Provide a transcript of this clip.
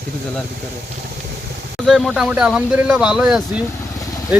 জেলার ভিতরে। যে মোটামুটি আলহামদুলিল্লাহ ভালোই আছি। এই।